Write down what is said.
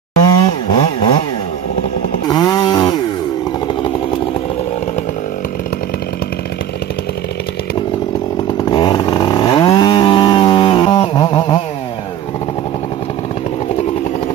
(no speech)